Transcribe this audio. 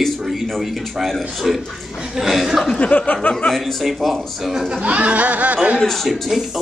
Where you know you can try that shit. And I wrote that in St. Paul. So ownership, take